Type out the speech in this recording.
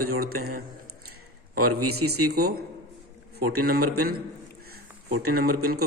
जोड़ते हैं और VCC को 14 नंबर पिन को।